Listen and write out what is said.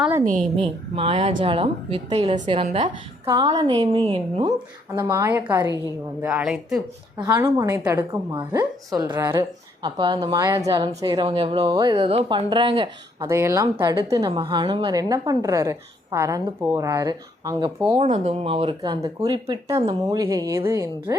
காலநேமி மாயாஜாலம் வித்தையில் சிறந்த காலநேமி என்னும் அந்த மாயக்காரியை வந்து அழைத்து ஹனுமனை தடுக்குமாறு சொல்கிறாரு. அப்போ அந்த மாயாஜாலம் செய்கிறவங்க எவ்வளவோ ஏதோ பண்ணுறாங்க, அதையெல்லாம் தடுத்து நம்ம ஹனுமன் என்ன பண்ணுறாரு, பறந்து போகிறாரு. அங்கே போனதும் அவருக்கு அந்த குறிப்பிட்ட அந்த மூலிகை எது என்று